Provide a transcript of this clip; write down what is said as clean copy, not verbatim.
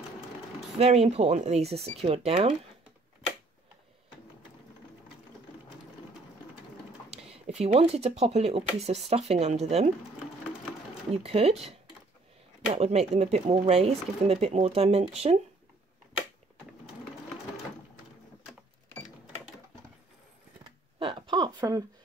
It's very important that these are secured down. If you wanted to pop a little piece of stuffing under them, you could. That would make them a bit more raised, give them a bit more dimension. But apart from